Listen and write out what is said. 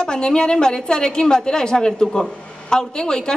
Pandemiaren baretzearekin batera desagertuko. Aurtengo.